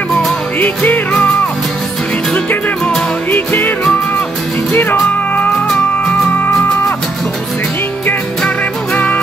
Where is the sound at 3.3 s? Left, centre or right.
Left.